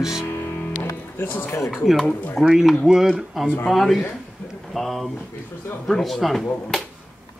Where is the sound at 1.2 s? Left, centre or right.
Left.